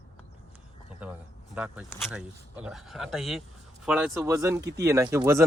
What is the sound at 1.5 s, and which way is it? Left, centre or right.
Speech, centre.